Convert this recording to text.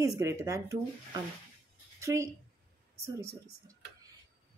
Is greater than 2 and 3, sorry.